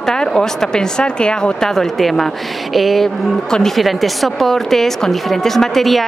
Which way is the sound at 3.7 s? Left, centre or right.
Centre.